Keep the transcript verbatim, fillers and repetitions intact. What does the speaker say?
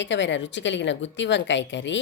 ప్రత్యేకమైన రుచి కలిగిన గుత్తి వంకాయ కర్రీ.